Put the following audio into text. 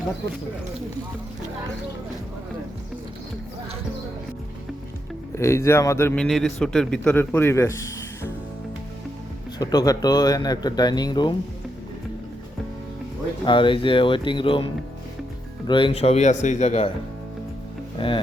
এই যে আমাদের মিনি রিসোর্টের ভিতরের পরিবেশ, ছোটোখাটো এখানে একটা ডাইনিং রুম, আর এই যে waiting room, drawing সবই আছে এই জায়গায়। হ্যাঁ।